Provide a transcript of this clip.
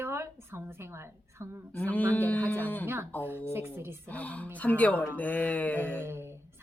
성생활, 성관계를 하지 않으면 섹스리스라고 합니다. 3개월. 네. 네.